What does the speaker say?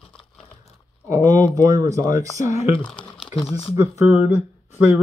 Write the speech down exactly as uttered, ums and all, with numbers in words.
Oh boy, was I excited, because this is the third flavor.